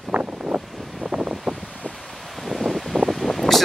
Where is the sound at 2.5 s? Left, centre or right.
Centre.